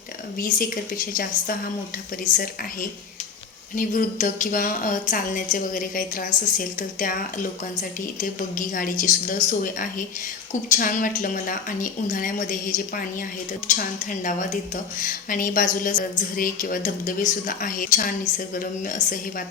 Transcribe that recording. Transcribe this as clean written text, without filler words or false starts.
20 एकरपेक्षा जास्त हा मोठा परिसर आहे. आणि वृद्ध किंवा चालण्याचे वगैरे काही त्रास असेल तर त्या लोकांसाठी इथे बग्गी गाडीची सुद्धा सोय आहे. खूप छान वाटलं मला. आणि उन्हाळ्यामध्ये हे जे पाणी आहे तर छान थंडावा देतं आणि बाजूला झरे किंवा धबधबेसुद्धा आहे. छान निसर्गरम्य असं हे वातावरण.